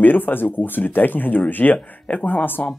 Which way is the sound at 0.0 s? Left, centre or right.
Left.